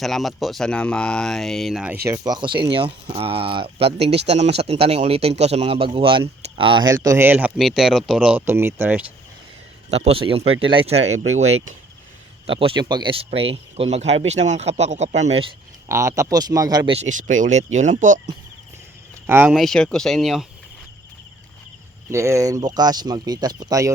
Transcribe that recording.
Salamat po, sana may na-share po ako sa inyo. Planting distance naman sa ating tanim, ulitin ko sa mga baguhan. Hill to hill, half meter, row to row, 2 meters. Tapos yung fertilizer every week. Tapos yung pag-spray, kung mag-harvest ng mga kapwa ko ka-farmers, tapos mag-harvest, spray ulit. Yun lang po ang may share ko sa inyo. Then bukas magpitas po tayo.